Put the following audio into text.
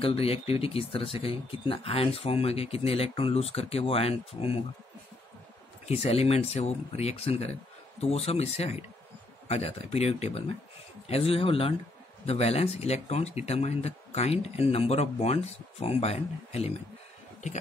Reactivity किस तरह से कहें, कितना आयन्स फॉर्म हो गया, कितने इलेक्ट्रॉन लूज करके वो आयन फॉर्म होगा, किस एलिमेंट से वो रिएक्शन करे, तो वो सब इससे आ जाता है पीरियोडिक टेबल में। As you have learned, the valence electrons determine the kind and number of bonds form by an element, ठीक है।